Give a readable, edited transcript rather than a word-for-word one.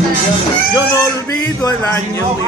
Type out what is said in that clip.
Yo no olvido el año.